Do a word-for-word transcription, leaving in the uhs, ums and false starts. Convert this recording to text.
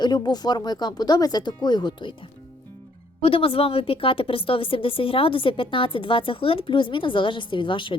Любу форму, яка вам подобається, таку і готуйте. Будемо з вами випікати при сто вісімдесят градусів п'ятнадцять-двадцять хвилин, плюс-мінус, в залежності від вашої.